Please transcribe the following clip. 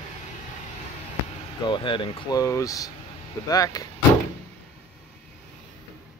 Go ahead and close the back.